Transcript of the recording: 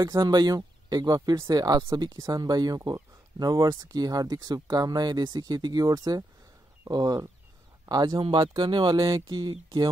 किसान भाइयों, एक बार फिर से आप सभी किसान भाइयों को नववर्ष की हार्दिक शुभकामनाएं देसी खेती की ओर से। और आज हम बात करने वाले हैं कि गेहूं।